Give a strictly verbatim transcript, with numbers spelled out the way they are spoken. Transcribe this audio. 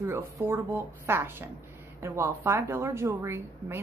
Through affordable fashion. And while five dollar jewelry may